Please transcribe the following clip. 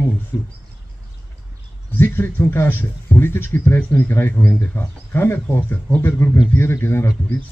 Su Siegfried von Kasche, politički predstavnik Reicha u NDH, Kammerhofer, Obergruppenführer general policije.